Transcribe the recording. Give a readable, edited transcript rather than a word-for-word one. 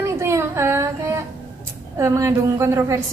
Itu yang kayak mengandung kontroversi.